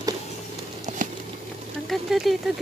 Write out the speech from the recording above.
Ang ganda dito.